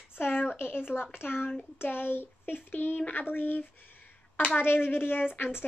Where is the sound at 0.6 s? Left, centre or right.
Left.